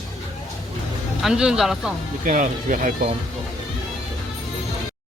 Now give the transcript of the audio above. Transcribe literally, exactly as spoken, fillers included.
안 주는 줄 알았어. 늦게 나와서 집에 갈 뻔.